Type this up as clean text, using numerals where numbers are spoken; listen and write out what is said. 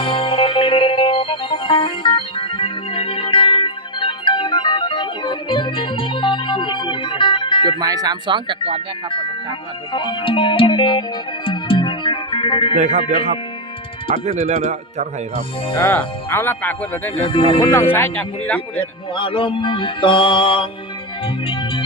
จดหมายสามสองจากก่อนเนี่ยครับอาจารย์ว่าเพิ่นบอกมา ได้ครับเดี๋ยวครับ อัดเรื่องได้แล้วนะจัดให้ครับ เออเอาละปากเพิ่นเราได้เลยคนต้องสายจากบุรีรัมย์ผู้ใด หัวลมตอง